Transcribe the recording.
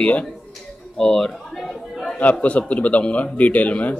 है और आपको सब कुछ बताऊंगा डिटेल में।